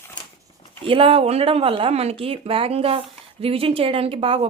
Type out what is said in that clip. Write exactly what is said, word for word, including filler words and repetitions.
ఇలా ఉండడం వల్ల మనకి వేగంగా రివిజన్ చేయడానికి బాగా.